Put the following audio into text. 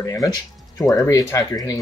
damage, to where every attack you're hitting